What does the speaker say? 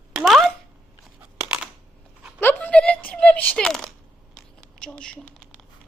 Lan! Lan bunu belirtmemişti. Çalışıyor.